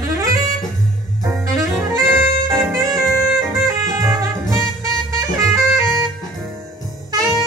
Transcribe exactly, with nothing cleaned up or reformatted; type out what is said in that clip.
(no speech)